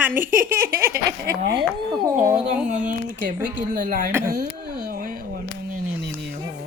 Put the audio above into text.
ดนี้ เอาโอ้โหต้องเก็บไว้กินหลายๆมื้อเอาไว้วันนี้นี่นี่นี่โอ้โห